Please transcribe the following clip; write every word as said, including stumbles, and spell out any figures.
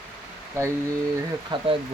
काही खात आहेत.